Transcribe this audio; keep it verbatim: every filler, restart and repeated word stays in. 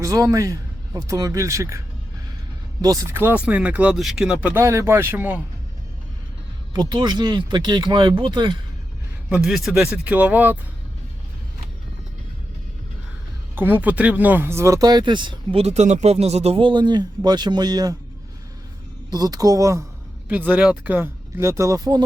Зоний автомобільчик досить класний, накладочки на педалі бачимо. Потужний, такий, як має бути, на двісті десять кіловат. Кому потрібно, звертайтесь, будете, напевно, задоволені. Бачимо, є додаткова підзарядка для телефону.